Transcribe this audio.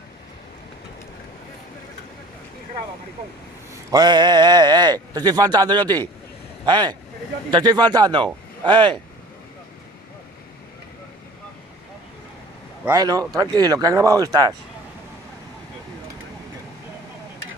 Te estoy faltando yo a ti. Te estoy faltando. Bueno, tranquilo, que grabado estás.